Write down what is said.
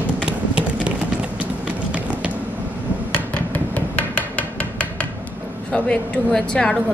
সবে একটু হয়েছে, আরও।